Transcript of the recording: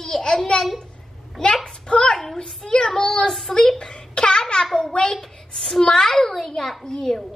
And then next part, you see them all asleep, Catnap awake, smiling at you.